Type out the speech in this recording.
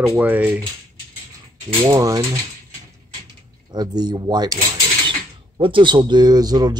Away one of the white wires. What this will do is it'll